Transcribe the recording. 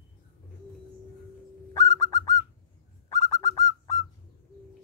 (no speech)